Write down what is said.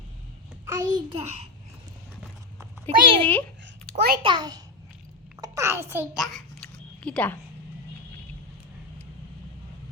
দেখি দেখি দেখি। কোথায় কোথায় সেটা? কিটা?